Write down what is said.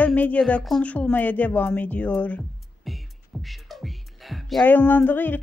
Medyada konuşulmaya devam ediyor. Yayınlandığı ilk